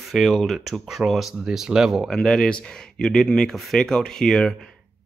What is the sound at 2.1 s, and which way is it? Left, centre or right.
Speech, centre.